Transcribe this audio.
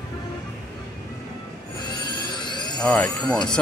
All right, come on.